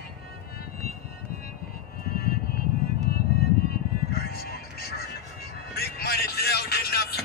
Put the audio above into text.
Big money down, then.